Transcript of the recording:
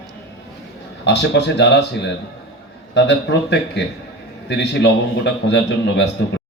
আশেপাশে যারা ছিলেন তাদের প্রত্যেককে তিনি সেই লবঙ্গটা খোঁজার জন্য ব্যস্ত।